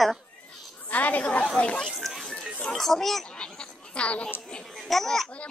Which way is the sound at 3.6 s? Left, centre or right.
Left.